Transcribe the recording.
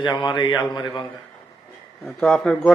যে আমার এই আলমারি ভাঙ্গা। তো আপনার ঘর।